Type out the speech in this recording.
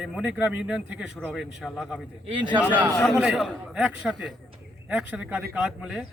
Monigram union থেকে শুরু হবে ইনশাআল্লাহ আগামীতে। সকলে একসাথে কাঁধে কাঁধ মিলে।